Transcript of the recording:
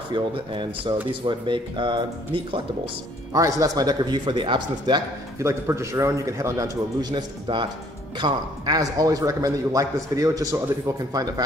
Garfield, and so these would make neat collectibles. All right, so that's my deck review for the Absinthe deck. If you'd like to purchase your own, you can head on down to ellusionist.com. As always, recommend that you like this video just so other people can find it